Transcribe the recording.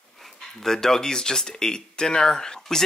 The doggies just ate dinner.